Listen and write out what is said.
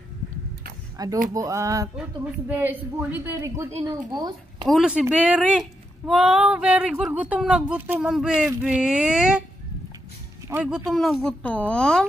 Adobo at Oh, tumo si Bully, very good inubos. Ulo si Berry. Wow, very good. Gutom na gutom ang baby. Ay, gutom na gutom.